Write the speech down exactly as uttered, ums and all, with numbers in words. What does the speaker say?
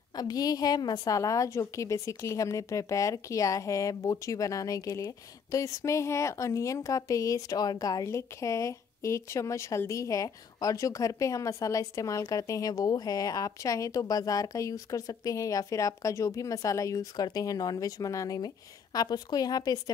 अब ये है मसाला जो कि बेसिकली हमने प्रिपेयर किया है बोटी बनाने के लिए। तो इसमें है अनियन का पेस्ट और गार्लिक है, एक चम्मच हल्दी है और जो घर पे हम मसाला इस्तेमाल करते हैं वो है। आप चाहें तो बाज़ार का यूज़ कर सकते हैं या फिर आपका जो भी मसाला यूज़ करते हैं नॉनवेज बनाने में आप उसको यहाँ पे इस्तेमाल।